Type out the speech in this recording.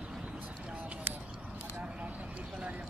Iniziamo a dare un'altra tutta l'aria.